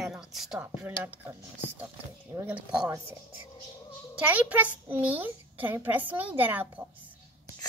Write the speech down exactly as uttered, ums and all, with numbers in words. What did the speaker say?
Not stop. We're not gonna stop the video. We're gonna pause it. Can you press me? Can you press me? Then I'll pause.